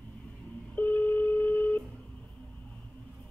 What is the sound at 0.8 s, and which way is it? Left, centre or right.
Telephone, left.